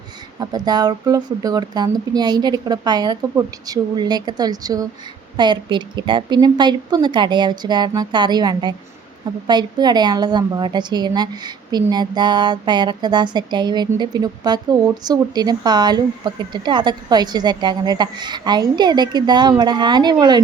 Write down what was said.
അപ്പോൾ ഇതാ അവൾക്കുള്ള ഫുഡ് കൊടുക്കാമെന്ന്. പിന്നെ അതിന്റെ ഇടയ്ക്കൂടെ പയറൊക്കെ പൊട്ടിച്ചു, ഉള്ളിയൊക്കെ തൊലിച്ചു, പയർ പെരുക്കിട്ട. പിന്നെ പരിപ്പൊന്ന് കടയാ വെച്ചു, കാരണം കറി വേണ്ടേ. അപ്പോൾ പരിപ്പ് കടയാനുള്ള സംഭവം കേട്ടോ ചെയ്യണേ. പിന്നെ ഇതാ പയറൊക്കെ ഇതാ സെറ്റായി വരുന്നുണ്ട്. പിന്നെ ഉപ്പാക്ക് ഓട്സ് പുട്ടിനും പാലും ഉപ്പൊക്കെ ഇട്ടിട്ട് അതൊക്കെ കുഴച്ച് സെറ്റാക്കുന്നുണ്ട് കേട്ടോ. അതിന്റെ ഇടയ്ക്ക് ഇതാ നമ്മുടെ ഹാനി മോളെ.